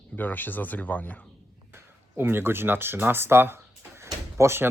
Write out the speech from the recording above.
Biorę się za zrywanie. U mnie godzina 13. Po